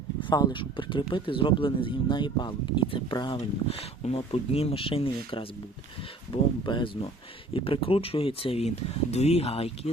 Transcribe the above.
Фали, щоб прикріпити, зроблене з гівна і палок. І це правильно. Воно по дні машини якраз буде. Бомбезно. І прикручується він дві гайки.